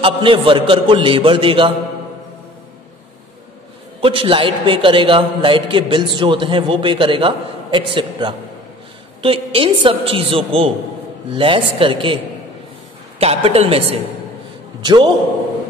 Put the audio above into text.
अपने वर्कर को लेबर देगा, कुछ लाइट पे करेगा, लाइट के बिल्स जो होते हैं वो पे करेगा, एटसेट्रा। तो इन सब चीजों को लेस करके कैपिटल में से जो